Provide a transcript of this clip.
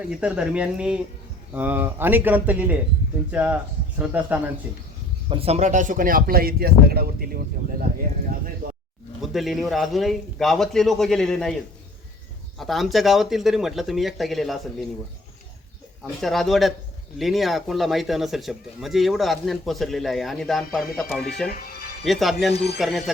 इतर धर्मियांनी अनेक ग्रंथ लिहिले त्यांच्या श्रद्धास्थानांचे, पण सम्राट अशोकाने आपला इतिहास दगडावरती लिहून ठेवलेला आहे आणि आजही तो बुद्ध लेणीवर अजूनही गावातले लोक गेलेले नाही आहेत. आता आमच्या गावातील तरी म्हटलं तर मी एकटा गेलेला असेल लेणीवर. आमच्या राजवाड्यात लेणी हा कोणाला माहीत नसेल शब्द, म्हणजे एवढं अज्ञान पसरलेलं आहे. आणि दान पारमिता फाउंडेशन हेच अज्ञान दूर करण्याचा.